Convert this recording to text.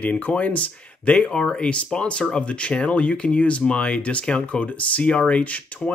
Coins. They are a sponsor of the channel. You can use my discount code CRH20.